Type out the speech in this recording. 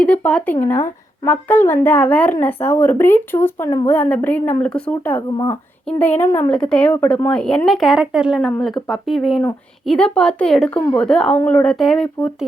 இது பார்த்தீங்கன்னா மக்கள் வந்து அவேர்னஸாக ஒரு ப்ரீட் சூஸ் பண்ணும்போது அந்த ப்ரீட் நம்மளுக்கு சூட் ஆகுமா, இந்த இனம் நம்மளுக்கு தேவைப்படுமா, என்ன கேரக்டரில் நம்மளுக்கு பப்பி வேணும், இதை பார்த்து எடுக்கும்போது அவங்களோட தேவை பூர்த்தி.